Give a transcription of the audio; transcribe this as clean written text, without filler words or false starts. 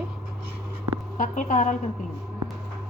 కక్కలు కారాలు కడికెళ్ళింది.